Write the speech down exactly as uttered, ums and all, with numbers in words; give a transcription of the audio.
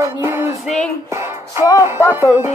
Using. So.